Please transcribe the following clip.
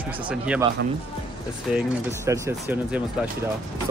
Ich muss das dann hier machen. Deswegen werde ich jetzt hier und dann sehen wir uns gleich wieder. So.